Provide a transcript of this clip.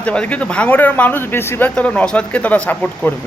পারে, কিন্তু ভাঙড়ের মানুষ বেশিরভাগ তারা নওশাদকে তারা সাপোর্ট করবে।